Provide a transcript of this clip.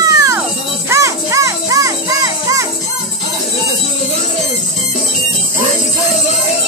¡Hey, hey, hey, hey, hey! Desde sus lugares. Hechiceros.